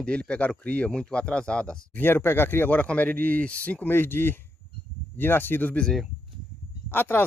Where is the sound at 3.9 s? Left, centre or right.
Left.